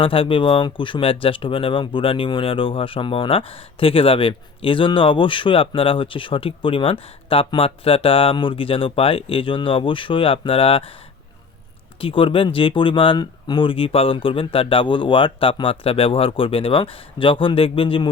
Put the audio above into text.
থাকবে এবং কুসুম অ্যাডজাস্ট হবে না এবং ব্রুডার নিউমোনিয়া রোগ হওয়ার সম্ভাবনা থেকে যাবে। এজন্য অবশ্যই আপনারা হচ্ছে সঠিক পরিমাণ তাপমাত্রাটা মুরগি যেন পায়, এজন্য অবশ্যই আপনারা কি করবেন, যে পরিমাণ মুরগি পালন করবেন তার ডাবল ওয়াট তাপমাত্রা ব্যবহার করবেন। এবং যখন দেখবেন যে